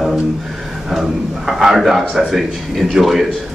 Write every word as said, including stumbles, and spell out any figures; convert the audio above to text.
Um, um, our docs, I think, enjoy it.